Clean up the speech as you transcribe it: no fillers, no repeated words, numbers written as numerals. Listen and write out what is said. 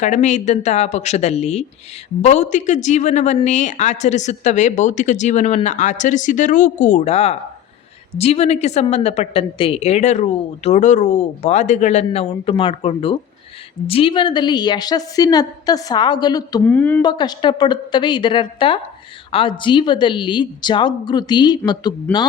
ಕಡಿಮೆ ಇದ್ದಂತಹ ಪಕ್ಷದಲ್ಲಿ ಭೌತಿಕ ಜೀವನವನ್ನೇ ಆಚರಿಸುತ್ತವೆ. ಭೌತಿಕ ಜೀವನವನ್ನು ಆಚರಿಸಿದರೂ ಕೂಡ ಜೀವನಕ್ಕೆ ಸಂಬಂಧಪಟ್ಟಂತೆ ಎಡರು ತೊಡರು ಬಾಧೆಗಳನ್ನು ಉಂಟು ಮಾಡಿಕೊಂಡು ಜೀವನದಲ್ಲಿ ಯಶಸ್ಸಿನತ್ತ ಸಾಗಲು ತುಂಬ ಕಷ್ಟಪಡುತ್ತವೆ. ಇದರರ್ಥ ಆ ಜೀವದಲ್ಲಿ ಜಾಗೃತಿ ಮತ್ತು ಜ್ಞಾನ.